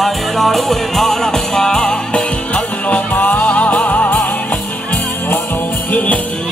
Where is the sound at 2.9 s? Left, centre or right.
Left.